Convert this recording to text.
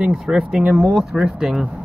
Thrifting, and more thrifting.